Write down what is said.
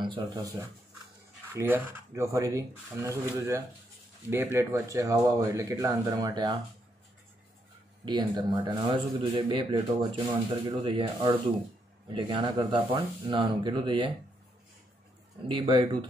Answer થશે. Clear? જો ફરીથી તમને શું કીધું છે? બે પ્લેટ વચ્ચે હવા હોય એટલે કેટલા અંતર માટે? આ ડી અંતર માટે. અને હવે શું કીધું છે? બે પ્લેટો વચ્ચેનું અંતર કેટલું થઈ જાય? અડધું, એટલે કે આના કરતાં પણ નાનું. કેટલું થઈ જાય? D by two.